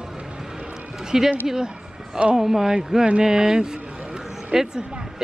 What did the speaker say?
He did, oh my goodness. It's